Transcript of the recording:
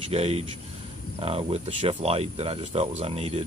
gauge with the shift light that I just felt was unneeded.